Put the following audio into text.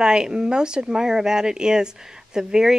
I most admire about it is the very